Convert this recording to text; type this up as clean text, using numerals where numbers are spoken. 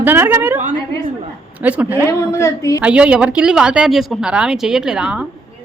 వద్దన్నారుగా మీరు వేసుకుంటున్నారా? అయ్యో, ఎవరికెళ్ళి వాళ్ళు తయారు చేసుకుంటున్నారా? మీరు చెయ్యట్లేదా?